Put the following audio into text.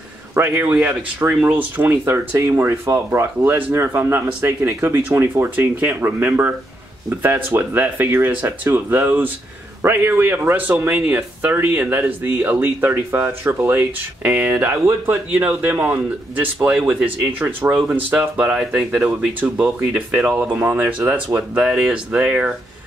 Right here we have Extreme Rules 2013 where he fought Brock Lesnar, if I'm not mistaken. It could be 2014, can't remember. But that's what that figure is. Have two of those. Right here we have WrestleMania 30, and that is the Elite 35 Triple H. And I would put, you know, them on display with his entrance robe and stuff, but I think that it would be too bulky to fit all of them on there. So that's what that is there.